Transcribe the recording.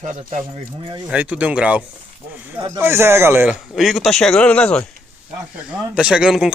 Tava meio ruim, aí tu deu um grau. Pois é, galera. O Igor tá chegando, né, Zóio? Tá chegando. Tá chegando com